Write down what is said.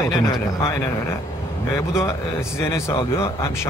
Aynen öyle. Aynen öyle. Bu da size ne sağlıyor? Hem